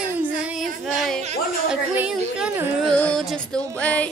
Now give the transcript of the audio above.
A queen's gonna rule just the way.